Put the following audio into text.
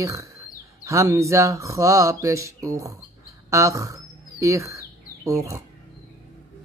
ইখ, হামজা খ পেশ উখ, আখ, ইখ, উখ।